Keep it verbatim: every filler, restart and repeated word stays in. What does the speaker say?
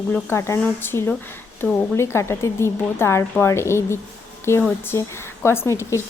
ওগুলো কাটানোর ছিল, তো ওগুলোই কাটাতে দিব। তারপর এইদিকে হচ্ছে কসমেটিকের।